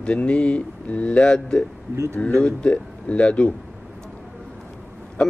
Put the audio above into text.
دني لد لد لدو.